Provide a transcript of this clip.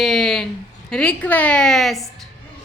Request.